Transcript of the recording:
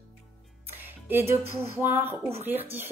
Et de pouvoir ouvrir